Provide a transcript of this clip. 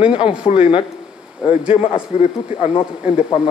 Nañu am fulay nag jéem a aspirer tuuti à notre indépendance.